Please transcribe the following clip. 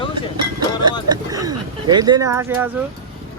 જઈ દે ને હાસે હાસુ.